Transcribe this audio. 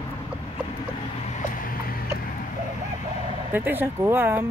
Tej zaug kuv.